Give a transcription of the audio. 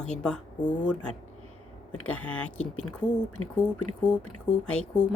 เห็นบ่ พู้น เพิ่นก็หากินเป็นคู่ เป็นคู่ เป็นคู่ เป็นคู่ ไผคู่